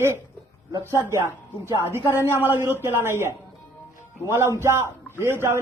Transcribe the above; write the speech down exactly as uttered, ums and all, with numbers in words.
हे लक्षात घ्या, तुमच्या अधिकाऱ्यांनी आम्हाला विरोध केला नाहीये. तुम्हाला तुमच्या हे ज्यावेळेला.